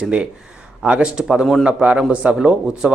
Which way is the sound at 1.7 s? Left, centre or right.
Centre.